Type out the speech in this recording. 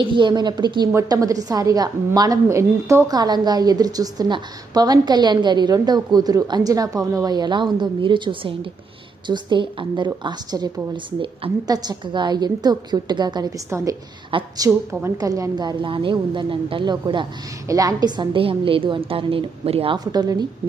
ఏది ఏమైనప్పటికీ మొట్టమొదటిసారిగా మనం ఎంతో కాలంగా ఎదురు చూస్తున్న పవన్ కళ్యాణ్ గారి రెండవ కూతురు అంజనా పవనోవా ఎలా ఉందో మీరు చూసేయండి. చూస్తే అందరూ ఆశ్చర్యపోవలసిందే. అంత చక్కగా ఎంతో క్యూట్గా కనిపిస్తోంది. అచ్చు పవన్ కళ్యాణ్ గారిలానే ఉందని అంటల్లో కూడా ఎలాంటి సందేహం లేదు అంటాను నేను. మరి ఆ ఫోటోలని.